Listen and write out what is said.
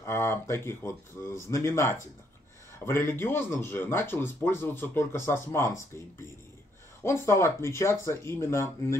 О таких вот знаменательных. В религиозных же начал использоваться только с Османской империей. Он стал отмечаться именно на